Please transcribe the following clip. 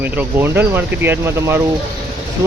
મિત્રો, ગોંડલ માર્કેટ યાર્ડમાં તમારું.